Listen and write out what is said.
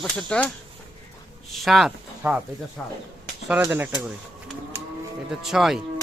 সেটা 7। 7, এটা 7। সরাই দেন একটা করে। এটা 6।